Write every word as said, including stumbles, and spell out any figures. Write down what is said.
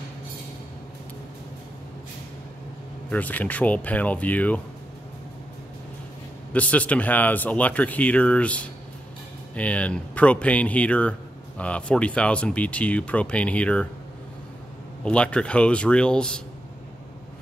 There's the control panel view. This system has electric heaters and propane heater, uh, forty thousand B T U propane heater, electric hose reels.